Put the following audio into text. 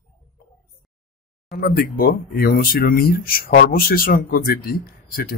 আমরা দেখব এই অনুশীলনীর সর্বশেষ অঙ্ক যেটি, সেটি।